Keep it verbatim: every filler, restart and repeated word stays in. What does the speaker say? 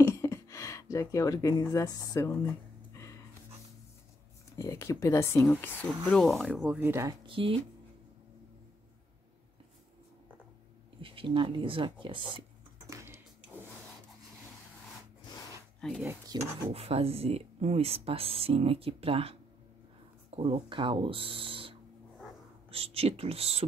Já que é organização, né? E aqui o pedacinho que sobrou, ó, eu vou virar aqui e finalizo aqui assim. Aí, aqui eu vou fazer um espacinho aqui pra colocar os, os títulos.